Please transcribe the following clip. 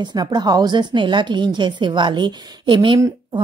చేసినప్పుడు హౌజెస్ని ఎలా క్లీన్ చేసి ఇవ్వాలి, ఏమేం.